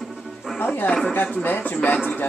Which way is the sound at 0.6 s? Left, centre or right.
Left.